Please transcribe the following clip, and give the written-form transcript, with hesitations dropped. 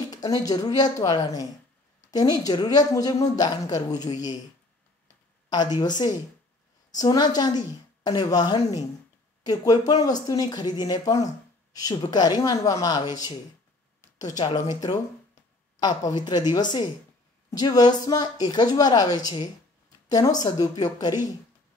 અને જરૂરિયાતવાળાને તેની જરૂરિયાત મુજબનું દાન કરવું જોઈએ. આ દિવસે સોના, ચાંદી અને વાહનની કે કોઈપણ વસ્તુની ખરીદીને પણ શુભકારી માનવામાં આવે છે. તો ચાલો મિત્રો, આ પવિત્ર દિવસે જે વર્ષમાં એક જ વાર આવે છે તેનો સદુપયોગ કરી.